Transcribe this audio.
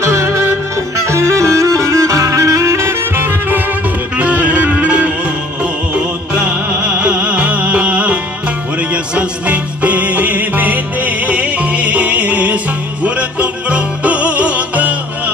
Ωραία το πρώτα, ωραία για σας λεβέντες, ωραία το πρώτα.